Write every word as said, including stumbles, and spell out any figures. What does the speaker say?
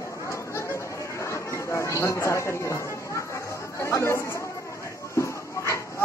इशारा करिए। हेलो।